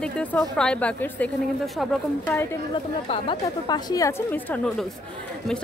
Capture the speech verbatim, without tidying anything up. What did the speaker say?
দেখতেছো fry buckets, এখানে কিন্তু সব রকম ফ্রাই আইটেমগুলো তোমরা পাবা। তারপর পাশেই আছে mister noodles. Mister.